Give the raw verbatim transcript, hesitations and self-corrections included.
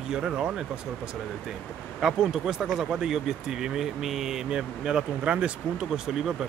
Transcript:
Migliorerò nel passo del passare del tempo. E appunto questa cosa qua degli obiettivi mi, mi, mi, è, mi ha dato un grande spunto questo libro. Per